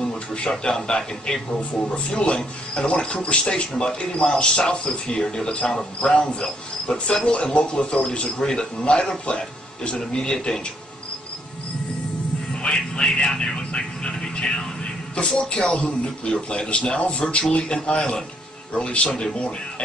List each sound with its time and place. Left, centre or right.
0.0 s a man's voice: centre
12.6 s speech: left